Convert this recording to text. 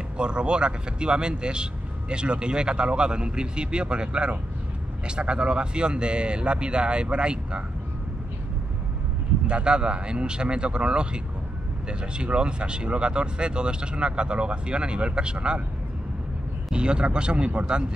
Corrobora que efectivamente es lo que yo he catalogado en un principio, porque claro, esta catalogación de lápida hebraica datada en un segmento cronológico desde el siglo XI al siglo XIV, todo esto es una catalogación a nivel personal. Y otra cosa muy importante.